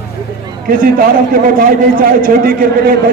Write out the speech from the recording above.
किसी तारुफ के मोहताज नहीं, चाहे छोटी क्रिकेट हो।